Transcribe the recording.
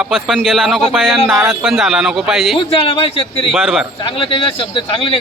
वापस पण गेला नको पाहिजे आणि नाराज पण झाला नको पाहिजे. खूप झाला पाहिजे शेतकरी. बरोबर. चांगलं त्याचा शब्द चांगले.